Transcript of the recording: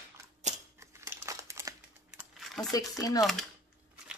Ang sexy, no?